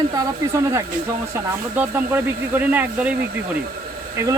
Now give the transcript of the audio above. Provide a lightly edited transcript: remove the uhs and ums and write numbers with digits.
তারা পিছনে থাকবেন, সমস্যা না। আমরা দরদাম করে বিক্রি করি না, এক দরেই বিক্রি করি। এগুলো।